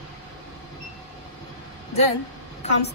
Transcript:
Then comes